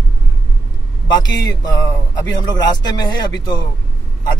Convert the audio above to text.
बाकी अभी हम लोग रास्ते में हैं, अभी तो।